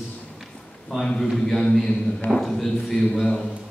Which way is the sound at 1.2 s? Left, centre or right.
Centre.